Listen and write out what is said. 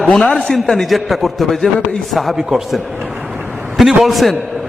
গোনার চিন্তা নিজেরটা করতে হবে, যেভাবে এই সাহাবী করছেন। তিনি বলছেন,